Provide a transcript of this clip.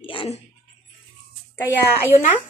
Yan. Kaya, ayun na.